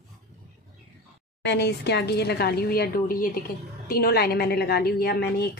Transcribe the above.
मैंने इसके आगे ये लगा ली हुई है डोरी, ये देखें तीनों लाइनें मैंने लगा ली हुई है। मैंने एक